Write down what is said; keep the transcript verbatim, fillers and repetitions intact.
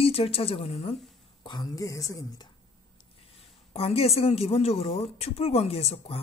절차적 언어는 관계 해석입니다. 관계 해석은 기본적으로 tuple 관계 해석과